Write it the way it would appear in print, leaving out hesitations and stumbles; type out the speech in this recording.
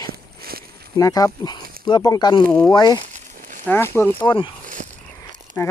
นะครับ เพื่อป้องกันหนูไว้ นะเบื้องต้น